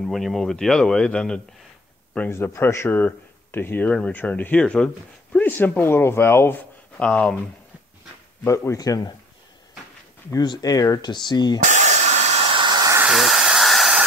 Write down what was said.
When you move it the other way, then it brings the pressure to here and return to here. So pretty simple little valve, but we can use air to see.